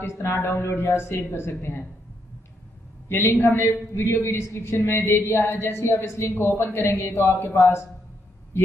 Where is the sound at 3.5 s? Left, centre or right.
Left.